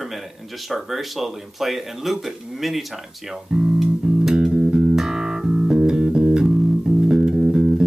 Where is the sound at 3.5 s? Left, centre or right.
Centre.